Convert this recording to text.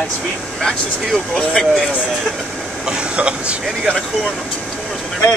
Max feet. Max's heel goes like this. And he got a corn, two corns on every.